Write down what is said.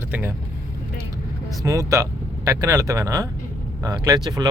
நிறுத்துங்க. ஸ்மூத்தாக, டக்குன்னு அழுத்த வேணாம். கிளச்சு ஃபுல்லாக.